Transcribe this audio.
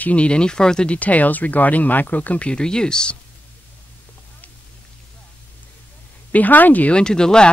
You need any further details regarding microcomputer use. Behind you and to the left